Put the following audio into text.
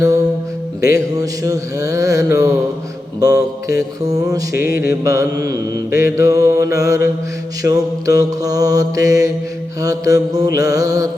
বেহুশ হেন বক্ষে খুশির বান, বেদনার সুপ্ত ক্ষতে হাত বুলাতে।